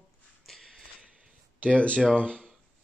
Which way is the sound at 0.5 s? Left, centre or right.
Centre.